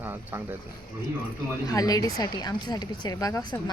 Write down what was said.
सांगता येत नाही. हा लेडीजसाठी, आमच्यासाठी पिक्चर आहे. बघा सर.